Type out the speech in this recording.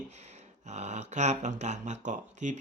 คราบต่างๆมาเกาะที่